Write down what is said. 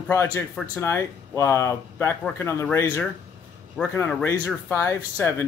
Project for tonight, back working on the RZR, working on a RZR 570.